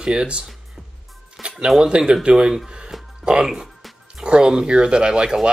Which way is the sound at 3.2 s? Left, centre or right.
Right.